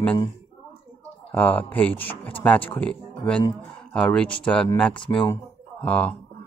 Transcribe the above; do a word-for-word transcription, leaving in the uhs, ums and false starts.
Uh, page automatically when uh, reach the maximum uh,